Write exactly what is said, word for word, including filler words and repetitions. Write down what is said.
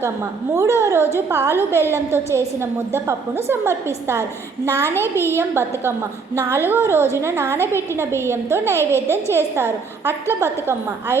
మూడో రోజు పాలు బెల్లంతో చేసిన ముద్దపప్పును సమర్పిస్తారు. నానే బియ్యం బతుకమ్మ. నాలుగో రోజున నానబెట్టిన బియ్యంతో నైవేద్యం చేస్తారు. అట్ల బతుకమ్మ.